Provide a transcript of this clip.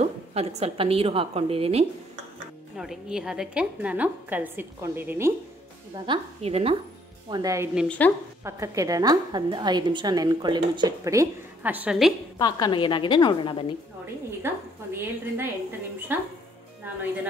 ಅದಕ್ಕೆ ಸ್ವಲ್ಪ ನೀರು ಹಾಕ್ಕೊಂಡಿದ್ದೀನಿ. ನೋಡಿ, ಈ ಹದಕ್ಕೆ ನಾನು ಕಲಸಿಟ್ಕೊಂಡಿದ್ದೀನಿ. ಇವಾಗ ಇದನ್ನು ಒಂದು 5 ನಿಮಿಷ ಪಕ್ಕಕ್ಕಿಡೋಣ. 5 ನಿಮಿಷ ನೆನ್ಕೊಳ್ಳಿ, ಮುಚ್ಚಿಟ್ಬಿಡಿ. ಅಷ್ಟರಲ್ಲಿ ಪಾಕನೂ ಏನಾಗಿದೆ ನೋಡೋಣ ಬನ್ನಿ. ನೋಡಿ, ಈಗ ಒಂದು 7ರಿಂದ 8 ನಿಮಿಷ ನಾನು ಇದನ್ನು